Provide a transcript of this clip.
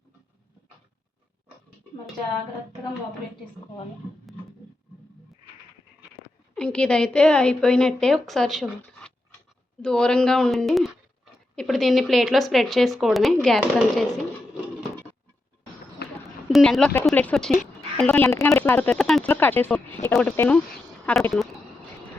మరి జాగ్రత్తగా మూత పెట్టేసుకోవాలి. ఇంక ఇదైతే అయిపోయినట్టే. ఒకసారి దూరంగా ఉండండి. ఇప్పుడు దీన్ని ప్లేట్లో స్ప్రెడ్ చేసుకోవడమే. గ్యాస్ బంద్ చేసి ఎండలో ప్లేట్స్ వచ్చి కట్ చేసుకో. ఇక్కడ ఒకటి పెట్టాను, అక్కడ పెట్టాను.